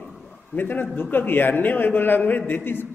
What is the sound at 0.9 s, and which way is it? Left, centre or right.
A man's voice, left.